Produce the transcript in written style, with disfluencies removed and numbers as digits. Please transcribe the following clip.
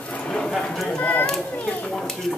You don't have to bring them all. Just pick one or two.